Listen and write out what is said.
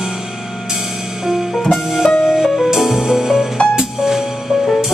(no speech)